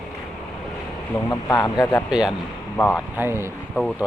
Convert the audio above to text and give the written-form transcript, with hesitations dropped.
ลุงน้ำตาลก็จะเปลี่ยนบอร์ดให้ตู้ตัว